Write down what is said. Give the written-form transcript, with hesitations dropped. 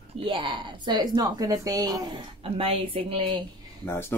Yeah, so it's not going to be amazingly. No, it's not.